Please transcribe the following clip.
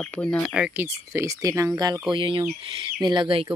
Po ng orchids to is tinanggal ko yun yung nilagay ko.